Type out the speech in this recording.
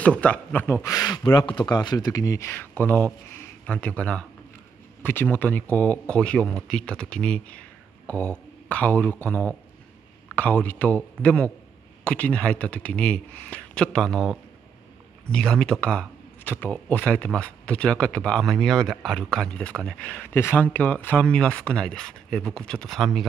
ブラックとかするときに、この、なんていうかな、口元にこうコーヒーを持っていったときに、こう香るこの香りと、でも口に入ったときにちょっと苦味とかちょっと抑えてます。どちらかといえば甘みがある感じですかね。で、酸味は少ないです。僕ちょっと酸味が